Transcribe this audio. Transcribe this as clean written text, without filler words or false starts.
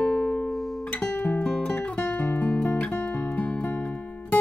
(no speech)